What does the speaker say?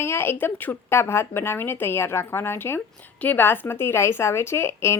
અહીંયા એકદમ છૂટા ભાત બનાવીને તૈયાર રાખવાના છે. જે બાસમતી રાઈસ આવે છે.